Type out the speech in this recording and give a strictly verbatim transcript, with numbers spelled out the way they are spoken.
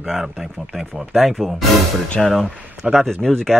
God, I'm thankful, I'm thankful, I'm thankful for the channel. I got this music.